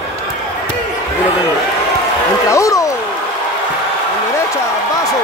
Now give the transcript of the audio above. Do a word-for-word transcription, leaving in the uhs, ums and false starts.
Aquí lo tengo. Entra duro. Con derecha, vaso.